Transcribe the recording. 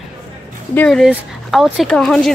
There it is. I'll take 100.